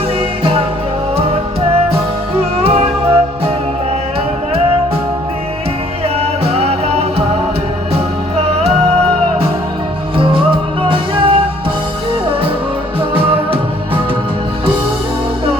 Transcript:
네가 곁에 울었던 마음에 미안하다 말해볼까. 좀 더 얘기해볼까.